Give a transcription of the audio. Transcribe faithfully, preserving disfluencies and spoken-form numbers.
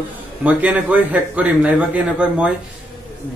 মই কেনেকৈ শেষ কৰিম নাইবা কেনেকৈ মই।